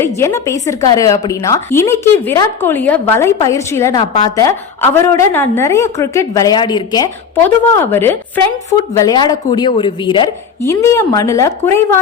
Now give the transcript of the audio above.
என்ன பேசிருக்காரு அப்படின்னா, இன்னைக்கு விராட் கோலிய வலை பயிற்சியில நான் பார்த்தேன். அவரோட நான் நிறைய கிரிக்கெட் விளையாடி இருக்கேன். பொதுவா அவரு ஃப்ரண்ட் ஃபுட் விளையாடக்கூடிய ஒரு வீரர். இந்திய மண்ணுல குறைவான